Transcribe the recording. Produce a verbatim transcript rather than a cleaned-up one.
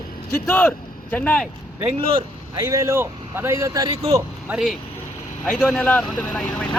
చిత్తూరు, చెన్నై, బెంగళూరు హైవేలో పదహైదో తారీఖు మరి ఐదో నెల రెండు వేల ఇరవై.